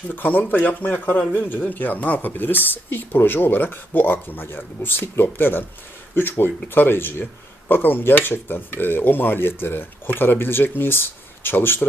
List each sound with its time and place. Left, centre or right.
0.1 s speech: left